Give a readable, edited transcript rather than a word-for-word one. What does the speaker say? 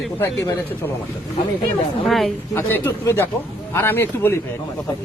কোথায় কে বেড়েছে, চলো আমার সাথে। ভাই। আচ্ছা, একটু তুমি দেখো, আর আমি একটু বলি ভাই, একটু কথা বলি।